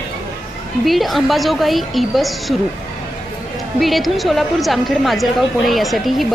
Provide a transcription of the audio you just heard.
Beed Ambajogai E बस सुरू. बीड येथून सोलापूर, जामखेड, माजलगाव, पुणे यासाठी ही.